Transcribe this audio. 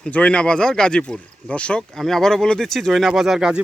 জৈনা বাজার, গাজীপুর। দর্শক, আমি আবারও বলে দিচ্ছি, জৈনা বাজার, গাজীপুর।